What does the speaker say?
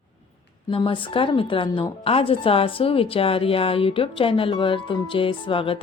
नमस्कार मित्रांनो, आजचा सुविचार या यूट्यूब चॅनलवर तुमचे स्वागत.